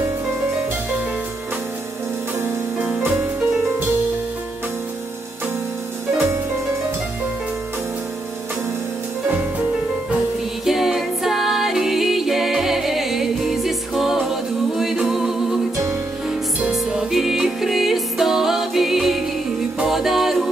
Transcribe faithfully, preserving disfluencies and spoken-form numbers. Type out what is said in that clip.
А тіє царіє зі сходу йдуть, Ісусові Христові подарунки.